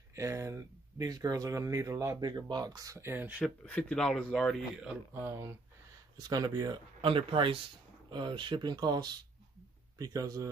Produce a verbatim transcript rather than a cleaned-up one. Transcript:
And these girls are gonna need a lot bigger box, and ship fifty dollars is already, uh, um, it's gonna be a underpriced, uh, shipping cost because of.